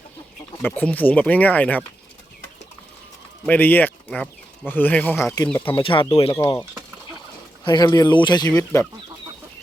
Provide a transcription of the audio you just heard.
แบบคุมฝูงแบบง่ายๆนะครับ ไม่ได้แยกนะครับก็คือให้เขาหากินแบบธรรมชาติด้วย แล้วก็ ให้เขาเรียนรู้ใช้ชีวิตแบบ